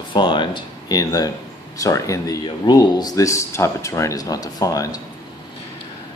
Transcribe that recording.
Defined in the rules, this type of terrain is not defined.